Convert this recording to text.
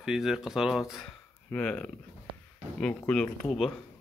في زي قطرات ممكن تكون رطوبة.